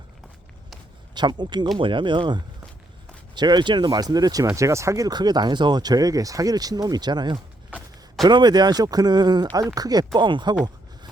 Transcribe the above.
참 웃긴 건 뭐냐면, 제가 일전에도 말씀드렸지만 제가 사기를 크게 당해서 저에게 사기를 친 놈이 있잖아요. 그놈에 대한 쇼크는 아주 크게 뻥 하고.